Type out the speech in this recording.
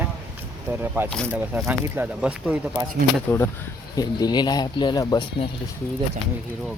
तर 5 मिनटं बसा सांगितलं, आता बसतो इथं 5 मिनटं. थोडं हे दिलेलं आहे आपल्याला बसण्यासाठी सुविधा चांगली, हिरवं.